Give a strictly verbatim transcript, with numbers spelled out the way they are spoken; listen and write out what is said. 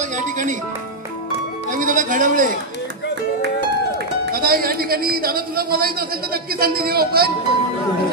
या ठिकाणी रवी दादा घडवले. दादा, या ठिकाणी दादा तुला बोलायचं असेल तर नक्की संधी देऊ आपण.